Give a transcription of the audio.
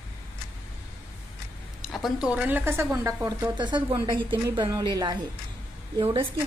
आपण तोरणला कसा गोंडा करतो तसाच गोंडा इथे मी बनवलेला आहे. एवढंच की.